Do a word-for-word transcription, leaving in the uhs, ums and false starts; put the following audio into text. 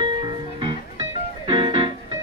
(no speech)